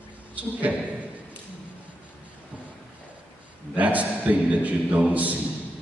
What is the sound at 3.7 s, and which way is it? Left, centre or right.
A man's voice, right.